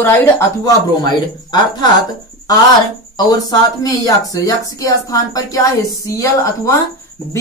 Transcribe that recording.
chloride अथवा bromide, अर्थात R और साथ में यक्स, यक्स के स्थान पर क्या है, Cl अथवा